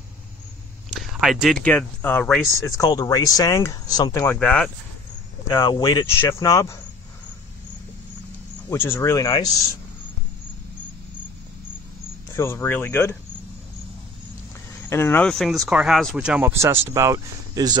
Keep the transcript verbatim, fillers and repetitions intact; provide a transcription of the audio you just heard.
I did get a race, it's called a Raceseng, something like that, uh, weighted shift knob, which is really nice. Feels really good. And another thing this car has, which I'm obsessed about, is